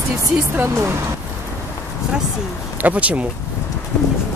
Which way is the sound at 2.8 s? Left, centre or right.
Centre.